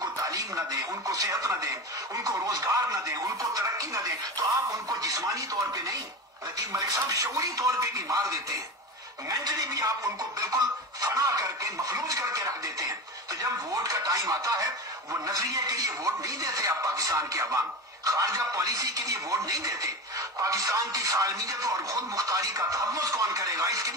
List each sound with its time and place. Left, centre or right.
0.0 s speech: right